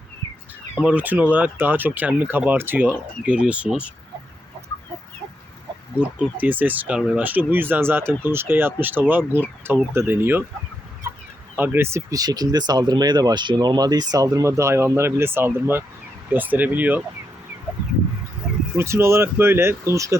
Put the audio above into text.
Ama rutin olarak daha çok kendini kabartıyor, görüyorsunuz. Gurk gurk diye ses çıkarmaya başlıyor. Bu yüzden zaten kuluçkaya yatmış tavuğa gurk tavuk da deniyor. Agresif bir şekilde saldırmaya da başlıyor. Normalde hiç saldırmadığı hayvanlara bile saldırma gösterebiliyor. Rutin olarak böyle. Kuluçka.